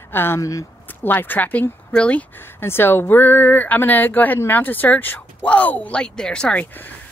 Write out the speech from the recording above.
live trapping, really. And so I'm gonna go ahead and mount a search. Whoa, light there, sorry.